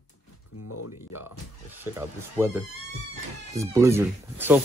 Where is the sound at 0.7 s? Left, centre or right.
Left.